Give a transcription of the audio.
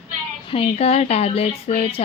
ఇంకా ట్యాబ్లెట్స్.